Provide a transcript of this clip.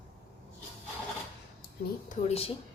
आणि थोडीशी.